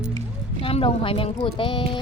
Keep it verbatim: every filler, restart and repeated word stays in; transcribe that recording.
น้ำลงหอยแมงภู่เต็